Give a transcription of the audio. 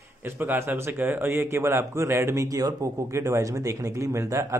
इस प्रकार से आप इसे करें और ये केवल आपको रेडमी के और पोको के डिवाइस में देखने के लिए मिलता है।